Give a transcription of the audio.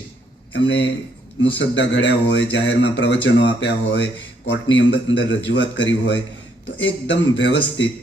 એમણે મુસદ્દા ઘડ્યા હોય, જાહેરમાં પ્રવચનો આપ્યા હોય, કોર્ટની અંદર રજૂઆત કરી હોય, તો એકદમ વ્યવસ્થિત.